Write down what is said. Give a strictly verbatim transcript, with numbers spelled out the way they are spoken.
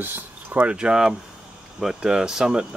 It's quite a job, but uh, Summit.